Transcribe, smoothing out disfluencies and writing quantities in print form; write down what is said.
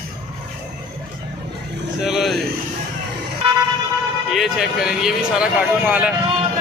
चलो जी, ये चेक करें, ये भी सारा काटू माल है।